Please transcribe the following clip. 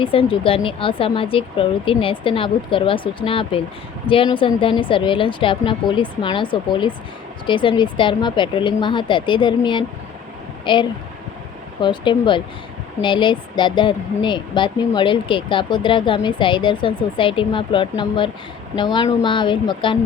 Prohibition જુગારની અસામાજિક પ્રવૃત્તિ નેસ્તનાબૂદ કરવા સૂચના આપેલ. જે અનુસંધાને સર્વેલન્સ સ્ટાફના પોલીસ માણસો પોલીસ સ્ટેશન વિસ્તારમાં પેટ્રોલિંગમાં હતા. તે દરમિયાન હેડ કોન્સ્ટેબલ નૈલેશ દાદાને બાતમી મળેલ કે કાપોદ્રા ગામે સાઈ દર્શન સોસાયટીમાં પ્લોટ નંબર 99માં આવેલ મકાનમાં.